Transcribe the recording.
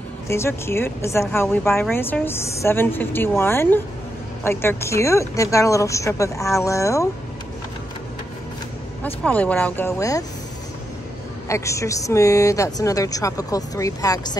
These are cute. Is that how we buy razors? $7.51. Like, they're cute. They've got a little strip of aloe. That's probably what I'll go with. Extra smooth. That's another tropical 3-pack.